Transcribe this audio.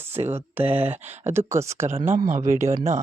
ಸಿಗುತ್ತೆ. ಅದಕ್ಕೋಸ್ಕರ ನಮ್ಮ ವಿಡಿಯೋನ.